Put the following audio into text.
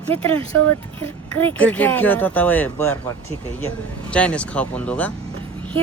मित्रांसोबत cricket. Cricket खेळत होता वय. बर बर, ठीक आहे, ये चायनीज खाऊ आपण दोघा.